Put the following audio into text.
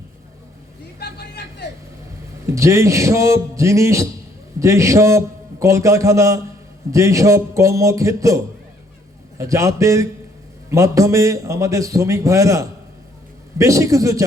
যেই সব জিনিস, যেই সব কলকারখানা, যেই সব কর্মক্ষেত্র যাদের মাধ্যমে আমাদের শ্রমিক ভাইয়েরা বেশি কিছু।